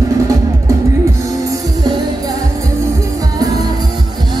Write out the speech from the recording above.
อยู่ๆก็เลยอยากเดินขึ้นมา